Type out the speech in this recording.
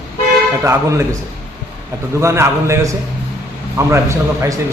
একটা আগুন লেগেছে, একটা দোকানে আগুন লেগেছে। আমরা বিশালগড় ফায়ার সার্ভিস।